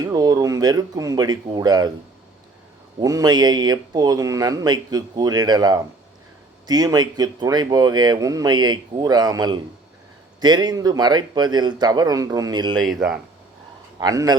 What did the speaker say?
எல்லோரும் வெறுக்கும்படி கூடாது. உண்மையை எப்போதும் நன்மைக்கு கூறிடலாம். தீமைக்கு துணை போக உண்மையை கூறாமல் தெரிந்து மறைப்பதில் தவறொன்றும் இல்லைதான். அண்ணல்.